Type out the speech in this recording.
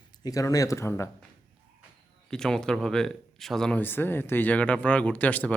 এই কারণেই এত ঠান্ডা। কি চমৎকারভাবে সাজানো হয়েছে। তো এই জায়গাটা আপনারা ঘুরতে আসতে পারেন।